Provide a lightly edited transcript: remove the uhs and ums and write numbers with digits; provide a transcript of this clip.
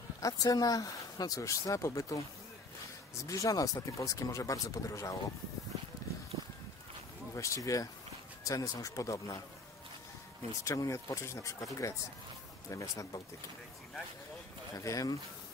A cena, no cóż, cena pobytu zbliżona. Ostatnio polskie morze bardzo podrożało. Właściwie ceny są już podobne. Więc czemu nie odpocząć na przykład w Grecji zamiast nad Bałtykiem? Ja wiem,